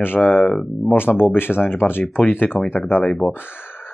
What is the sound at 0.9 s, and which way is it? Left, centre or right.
Speech, left.